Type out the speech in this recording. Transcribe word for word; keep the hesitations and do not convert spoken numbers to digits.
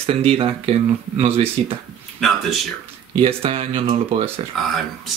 Extendida que no- nos visita. Not this year. Y este año no lo puedo hacer. I'm